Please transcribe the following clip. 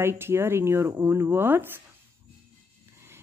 Write here in your own words.